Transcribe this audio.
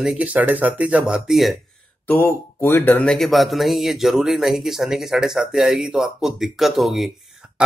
शनि की साढ़े साती जब आती है तो कोई डरने की बात नहीं, ये जरूरी नहीं कि शनि की साढ़े साती आएगी तो आपको दिक्कत होगी।